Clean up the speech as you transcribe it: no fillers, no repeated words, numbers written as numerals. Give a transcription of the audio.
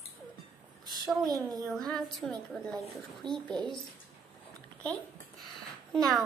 Showing you how to make with like the creepers. Okay, now.